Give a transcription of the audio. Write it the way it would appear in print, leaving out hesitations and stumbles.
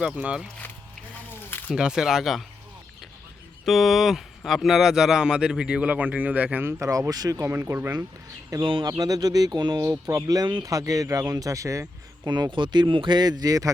আপনার গাছের আগা। তো আপনারা যারা আমাদের ভিডিওগুলো কন্টিনিউ দেখেন তারা অবশ্যই কমেন্ট করবেন, এবং আপনাদের যদি কোনো প্রবলেম থাকে ড্রাগন চাষে, কোনো ক্ষতির মুখে যেয়ে থাকে।